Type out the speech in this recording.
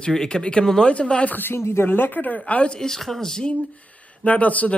Ik heb nog nooit een wijf gezien die er lekkerder uit is gaan zien nadat ze de